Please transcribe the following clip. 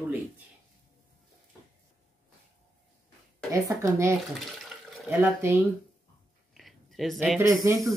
O leite. Essa caneca, ela tem 300.